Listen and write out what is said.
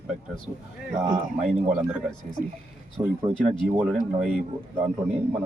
Inspectors, mining వాళ్ళందరూ కలిసేసి. So ఇప్పుడు వచ్చిన జీవోలోనే 40 దాంట్లోనే మనం.